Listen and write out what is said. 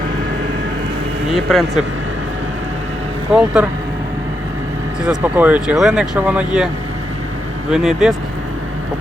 Її принцип: колтер, ці заспокоюючі глини, якщо воно є, двойний диск.